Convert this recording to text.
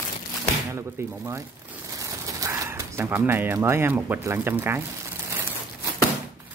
Hello Kitty mẫu mới. Sản phẩm này mới ha, một bịch là 100 cái.